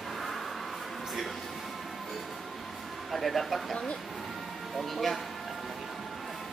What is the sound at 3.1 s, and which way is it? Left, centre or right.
Speech, centre.